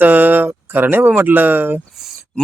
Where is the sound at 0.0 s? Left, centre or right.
Right.